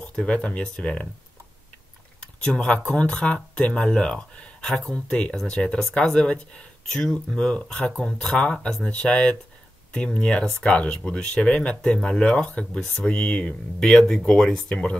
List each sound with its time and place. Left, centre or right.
0.0 s speech: centre
2.1 s a sound: centre
2.9 s speech: centre